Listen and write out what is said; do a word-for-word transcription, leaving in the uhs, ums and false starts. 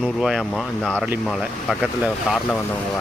நூறுரூவாயாம்மா இந்த அரளி மாலை. பக்கத்தில் காரில் வந்தவங்க.